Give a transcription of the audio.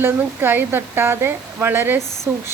ഇതിലൊന്നും കൈ തട്ടാതെ വളരെ.